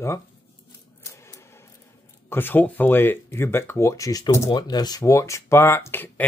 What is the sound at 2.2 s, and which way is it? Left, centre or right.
Speech, centre.